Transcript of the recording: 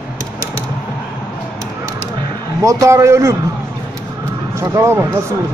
Motara'ya ölüm. Çakala bak nasıl vurdu.